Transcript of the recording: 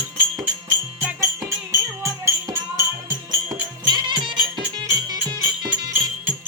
ஜகத்தில் ஓரடியாளன்.